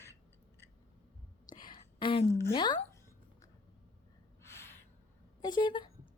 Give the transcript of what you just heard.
안녕? 다시 해봐.